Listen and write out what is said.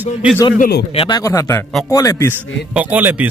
ই য'ত গ'লো এটা কথা তাৰ, অকল এপিচ, অকল এপিচ।